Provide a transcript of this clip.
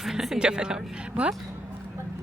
Seviyor. Bak.